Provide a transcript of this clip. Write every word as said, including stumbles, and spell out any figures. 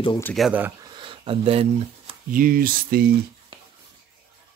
All together and then use the